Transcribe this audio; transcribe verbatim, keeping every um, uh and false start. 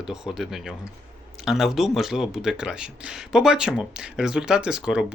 Доходить до нього. А на вдув, можливо, буде краще. Побачимо, результати скоро будуть.